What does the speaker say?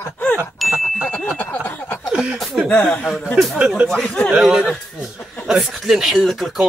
لا حول ولا قوة. اسكت لي نحلك.